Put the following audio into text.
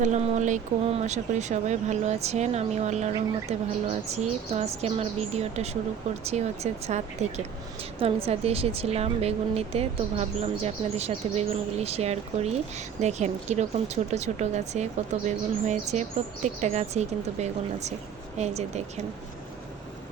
আসসালামু আলাইকুম, আশা করি সবাই ভালো আছেন। আমিও আল্লাহর রহমতে ভালো আছি। তো আজকে আমার ভিডিওটা শুরু করছি হচ্ছে ছাদ থেকে। তো আমি ছাদে এসেছিলাম বেগুন নিতে, তো ভাবলাম যে আপনাদের সাথে বেগুনগুলি শেয়ার করি। দেখেন কীরকম ছোট ছোট গাছে কত বেগুন হয়েছে, প্রত্যেকটা গাছেই কিন্তু বেগুন আছে। এই যে দেখেন।